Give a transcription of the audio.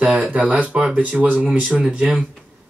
That last part, bitch, you wasn't with me shooting the gym.